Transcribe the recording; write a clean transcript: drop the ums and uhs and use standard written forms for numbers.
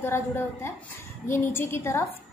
द्वारा जुड़े होते हैं। ये नीचे की तरफ।